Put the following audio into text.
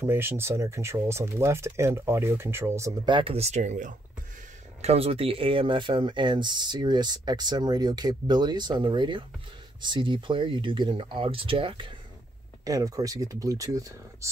Information center controls on the left and audio controls on the back of the steering wheel. Comes with the AM, FM, and Sirius XM radio capabilities on the radio. CD player, you do get an aux jack, and of course you get the Bluetooth.